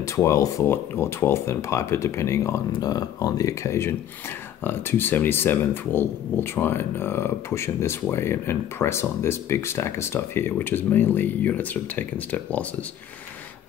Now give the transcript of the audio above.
12th or 12th and Piper, depending on the occasion. 277th will try and push him this way and press on this big stack of stuff here, which is mainly units that have taken step losses.